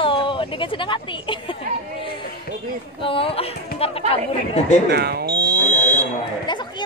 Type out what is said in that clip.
Oh, dengan senang hati. Gak mau ah, ntar kabur. Naon? Dah sok.